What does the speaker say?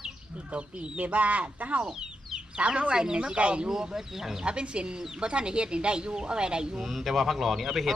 ปีต่อปีแบบว่าถ้าเฮาสาวเป็นเส้นนี่สิได้อยู่ เอาเป็นเส้นบ่ทันได้เฮ็ดนี่ได้อยู่เอาไว้ได้อยู่ แต่ว่าผักหลอกนี่เอาไปเฮ็ด